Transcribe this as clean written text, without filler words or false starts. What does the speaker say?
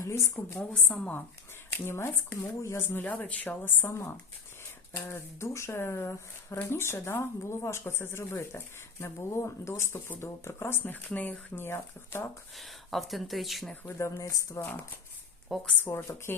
Англійську мову сама. Німецьку мову я з нуля вивчала сама. Дуже раніше, да, було важко це зробити. Не було доступу до прекрасних книг ніяких, так, автентичних видавництва Oxford.